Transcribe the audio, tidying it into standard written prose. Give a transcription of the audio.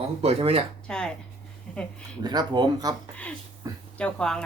อ๋อเพิ่งเปิดใช่ไหมเนี่ย ใช่ สวัสดีครับผมครับ เจ้าของ